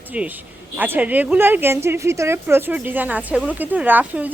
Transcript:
30। আচ্ছা, রেগুলার গেঞ্জির ভিতরে প্রচুর ডিজাইন আছে, এগুলো কিন্তু রাফ ইউজ।